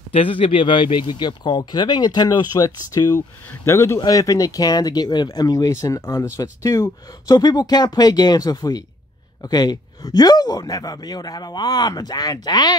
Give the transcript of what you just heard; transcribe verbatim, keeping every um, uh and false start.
This is gonna be a very big wake-up call, because I think Nintendo Switch two, they're gonna do everything they can to get rid of emulation on the Switch two, so people can't play games for free. Okay? You will never be able to have a ROM.